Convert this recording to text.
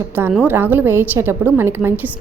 చెప్తాను. రాగులు వేయించేటప్పుడు మనకి మంచి